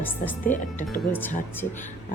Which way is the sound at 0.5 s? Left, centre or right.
Left.